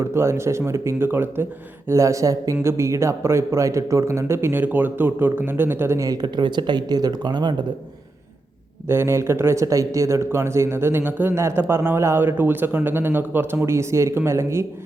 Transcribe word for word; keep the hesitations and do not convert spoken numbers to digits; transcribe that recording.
കൊടുത്തു. അതിനുശേഷം ഒരു പിങ്ക് കൊളുത്ത്, പിങ്ക് ബീഡ് അപ്പുറം ഇപ്പുറം ആയിട്ട് ഇട്ട് കൊടുക്കുന്നുണ്ട്. പിന്നെ ഒരു കൊളുത്തും ഇട്ട് കൊടുക്കുന്നുണ്ട്. എന്നിട്ട് അത് നെയിൽ കട്ടർ വെച്ച് ടൈറ്റ് ചെയ്തെടുക്കുകയാണ് വേണ്ടത്. നെയിൽ കട്ടർ വെച്ച് ടൈറ്റ് ചെയ്തെടുക്കുകയാണ് ചെയ്യുന്നത്. നിങ്ങൾക്ക് നേരത്തെ പറഞ്ഞ പോലെ ആ ഒരു ടൂൾസൊക്കെ ഉണ്ടെങ്കിൽ നിങ്ങൾക്ക് കുറച്ചും കൂടി ഈസി ആയിരിക്കും. അല്ലെങ്കിൽ.